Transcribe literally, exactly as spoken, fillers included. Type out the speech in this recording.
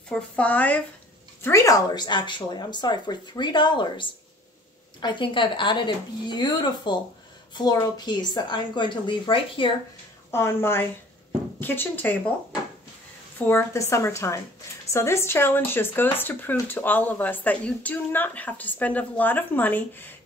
For five, three dollars actually, I'm sorry, for three dollars, I think I've added a beautiful floral piece that I'm going to leave right here on my kitchen table for the summertime. So this challenge just goes to prove to all of us that you do not have to spend a lot of money.